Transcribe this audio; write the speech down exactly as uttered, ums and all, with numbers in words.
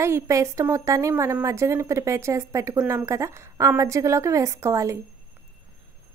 ఈ పేస్ట్ మొత్తాన్ని మనం మజ్జిగని ప్రిపేర్ చేసి పెట్టుకున్నాం కదా, ఆ మజ్జిగలోకి వేసుకోవాలి.